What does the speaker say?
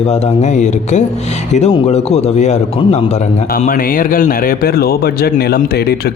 தாங்க இருக்குது. இது உங்களுக்கு உதவியாக இருக்கும்னு நம்புகிறேங்க. நம்ம நேயர்கள் நிறைய பேர் லோ பட்ஜெட் நிலம் தேடிட்டு.